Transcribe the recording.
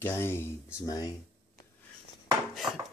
Gangs, man.